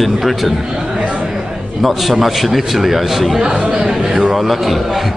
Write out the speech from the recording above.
In Britain. Not so much in Italy, I see. You are lucky.